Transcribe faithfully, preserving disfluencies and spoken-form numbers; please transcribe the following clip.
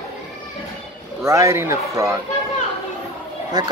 Riding the Frog.